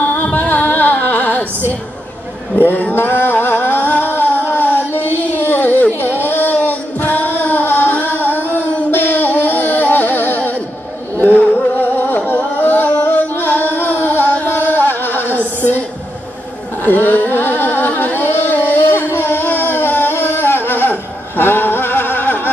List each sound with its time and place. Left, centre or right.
0.0 s music: left
2.6 s a sound: left
11.1 s music: left
12.3 s singing: left
16.8 s music: left